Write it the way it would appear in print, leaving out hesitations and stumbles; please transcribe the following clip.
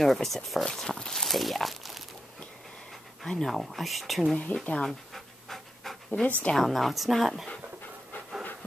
Nervous at first, huh? Say yeah. I know. I should turn the heat down. It is down, though. It's not.